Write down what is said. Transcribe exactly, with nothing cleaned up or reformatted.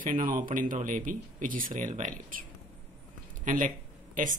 Defined on open interval A B, which is real valued. And let S.